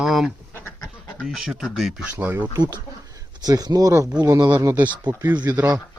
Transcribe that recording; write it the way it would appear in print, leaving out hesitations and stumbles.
Там і ще туди пішла. І отут в цих норах було, мабуть, десь по пів відра.